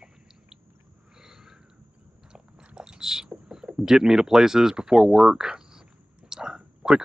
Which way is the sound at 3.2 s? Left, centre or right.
Right.